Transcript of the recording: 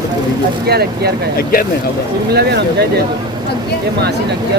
11 11 કયા? 11 ને, હા. ઉર્મિલાબેન, સમજાઈ દેજો એ માસીને 11.